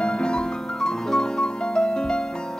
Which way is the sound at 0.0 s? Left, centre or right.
Centre.